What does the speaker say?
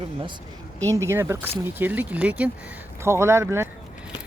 Turibmiz. Endigina bir qismiga keldik, lekin tog'lar bilan.